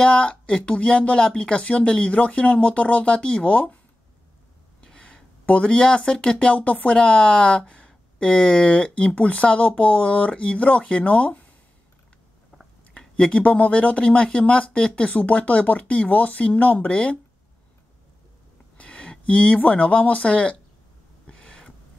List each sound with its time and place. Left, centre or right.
0.0 s speech: centre
4.8 s a sound: centre
5.4 s speech: left
13.3 s speech: left
16.9 s speech: centre
18.8 s speech: left
21.3 s a sound: centre